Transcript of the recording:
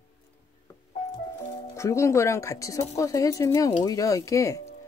굵은 거랑 같이 섞어서 해주면 오히려 이게